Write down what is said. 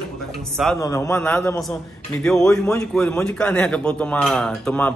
Tá cansado, não me arruma nada, moção. Me deu hoje um monte de coisa, um monte de caneca pra eu tomar.